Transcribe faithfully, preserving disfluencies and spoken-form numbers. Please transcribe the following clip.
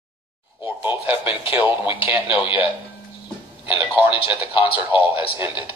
Or both have been killed, we can't know yet. And the carnage at the concert hall has ended.